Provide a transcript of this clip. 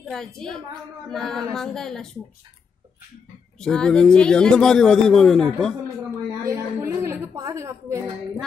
ராஜி, மங்கலட்சுமி. சரி, இப்போ உங்களுக்கு எந்த மாதிரி உதவிமா வேணும் இப்போ? எங்க பிள்ளைங்களுக்கு பாதுகாப்பு வேணும்.